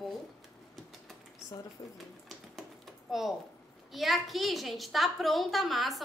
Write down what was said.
Sandra foi ver. Ó, e aqui, gente, tá pronta a massa.